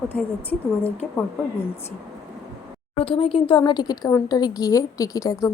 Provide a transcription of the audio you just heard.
কোথায় যাচ্ছি তোমাদেরকে পরপর বলছি। প্রথমে কিন্তু আমরা টিকিট কাউন্টারে গিয়ে টিকিট একদম।